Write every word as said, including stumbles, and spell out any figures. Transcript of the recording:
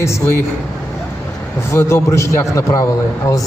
Своїх в добрий шлях направили. Але